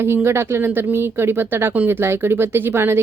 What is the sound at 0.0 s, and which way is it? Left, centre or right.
Speech, right.